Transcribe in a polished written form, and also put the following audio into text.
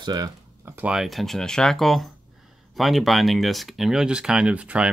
So apply tension to shackle, find your binding disc, and really just kind of try